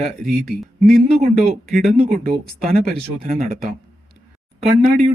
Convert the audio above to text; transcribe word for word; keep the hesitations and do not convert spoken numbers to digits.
രീതി: നിന്നുകൊണ്ടോ കിടന്നുകൊണ്ടോ സ്തന പരിശോധന നടത്താം. കണ്ണാടിയുടെ.